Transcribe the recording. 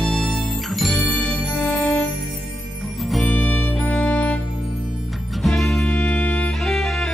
(no speech)